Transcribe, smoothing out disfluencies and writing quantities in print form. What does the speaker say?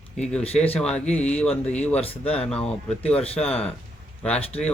ಈಗ ವಿಶೇಷವಾಗಿ ಈ ವರ್ಷದ ನಾವು ಪ್ರತಿ ವರ್ಷ ರಾಷ್ಟ್ರೀಯ.